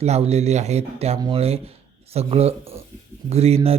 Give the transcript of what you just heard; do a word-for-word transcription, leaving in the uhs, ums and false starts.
लावलेले आहेत, त्यामुळे सगळं ग्रीनरी.